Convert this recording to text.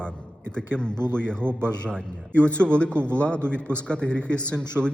І таким було його бажання. І оцю велику владу відпускати гріхи Син чоловічий.